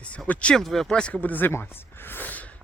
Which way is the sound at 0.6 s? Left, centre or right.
Centre.